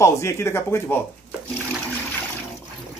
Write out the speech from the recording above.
Pausinha aqui, daqui a pouco a gente volta.